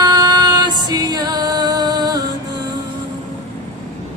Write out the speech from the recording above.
Hosianna.